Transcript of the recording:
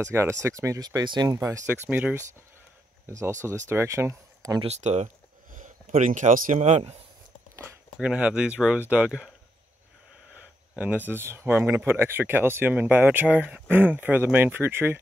It's got a 6 meter spacing by 6 meters. Is also this direction. I'm just putting calcium out. We're gonna have these rows dug, and this is where I'm gonna put extra calcium and biochar for the main fruit tree.